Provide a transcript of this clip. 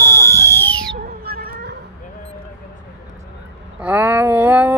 Vamos, vamos.